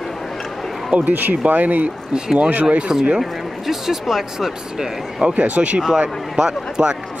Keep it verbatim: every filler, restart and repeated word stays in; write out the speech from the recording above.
Oh, did she buy any She did. I'm just trying lingerie from you? to remember. Just, just black slips today. Okay, so she black, bought black.